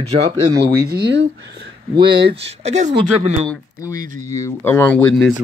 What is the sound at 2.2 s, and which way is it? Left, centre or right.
Speech, right.